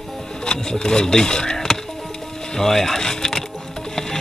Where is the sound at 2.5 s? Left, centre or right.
Centre.